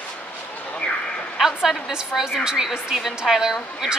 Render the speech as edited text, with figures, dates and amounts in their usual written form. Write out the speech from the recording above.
Outside of this frozen treat with Steven Tyler, which